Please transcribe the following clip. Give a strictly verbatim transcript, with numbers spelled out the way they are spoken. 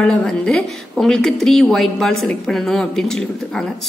வந்து உங்களுக்கு three white ball select பண்ணணும் அப்படின்னு சொல்லி கொடுத்துருக்காங்க.